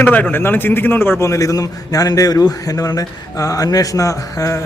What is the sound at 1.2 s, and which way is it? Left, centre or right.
A man's voice, left.